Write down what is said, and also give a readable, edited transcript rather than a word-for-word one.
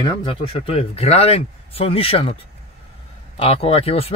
Затоа што тој е вграден со нишанот. А кога ќе го